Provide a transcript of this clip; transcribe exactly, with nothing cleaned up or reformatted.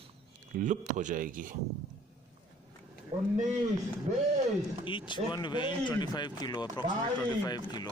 लुप्त हो जाएगी। उन्नीस, बीस, Each one weighing twenty-five kilo, approximately twenty-five kilo.